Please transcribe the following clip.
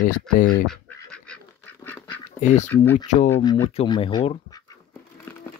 Es mucho, mucho mejor.